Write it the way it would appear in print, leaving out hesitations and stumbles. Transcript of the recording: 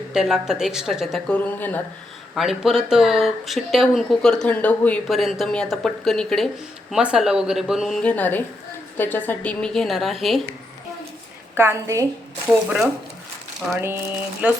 शिट्ट्या लागतात एक्स्ट्राच्या, त्या करून घेणार. आणि परत शिट्ट्या होऊन कुकर थंड होईपर्यंत मी आता पटकन इकडे मसाला वगैरे बनवून घेणार आहे. त्याच्यासाठी मी घेणार आहे कांदे, खोबरं आणि लसूण.